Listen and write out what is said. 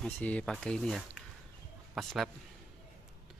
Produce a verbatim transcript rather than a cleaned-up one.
Masih pakai ini ya, pas lab.